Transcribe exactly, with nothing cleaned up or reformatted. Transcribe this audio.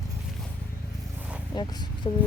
Jak wtedy.